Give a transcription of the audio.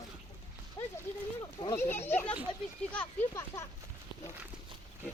જલ્દી જલ્દી.